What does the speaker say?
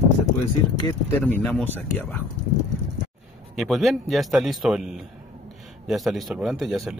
Se puede decir que terminamos aquí abajo. Y pues bien, ya está listo el volante, ya se le